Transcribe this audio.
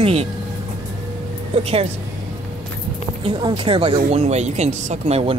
Me. Who cares? You don't care about your one way. You can suck my one.